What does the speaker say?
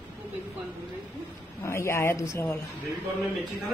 हाँ, ये आया दूसरा वाला।